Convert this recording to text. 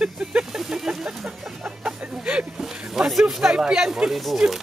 Pass auf dein Bier nicht.